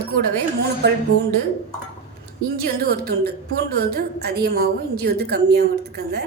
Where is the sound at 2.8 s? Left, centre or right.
Right.